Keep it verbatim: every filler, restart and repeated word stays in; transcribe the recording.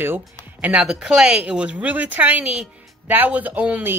And now the clay, it was really tiny. That was only